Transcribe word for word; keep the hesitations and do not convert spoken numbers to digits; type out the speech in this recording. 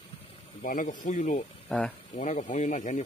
把那个富裕路，哎，我那个朋友那天的。